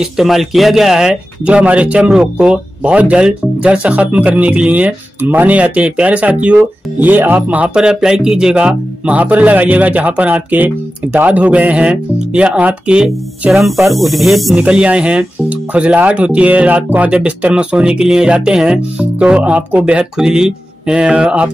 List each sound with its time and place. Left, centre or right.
0.0 s speech: centre